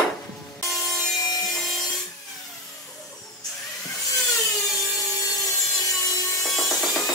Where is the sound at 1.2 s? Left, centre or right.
Left.